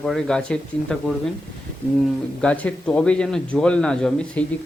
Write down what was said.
পরে গাছের চিন্তা করবেন, গাছের টবে যেন জল না জমে সেই দিক।